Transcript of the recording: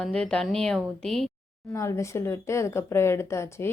வந்து தண்ணியை ஊற்றி 4 விசில் விட்டு அதுக்கப்புறம் எடுத்தாச்சு.